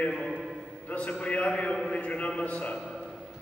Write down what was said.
Da se pojavio među nama sad.